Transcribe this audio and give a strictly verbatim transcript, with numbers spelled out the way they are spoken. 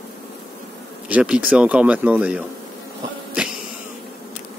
J'applique ça encore maintenant d'ailleurs.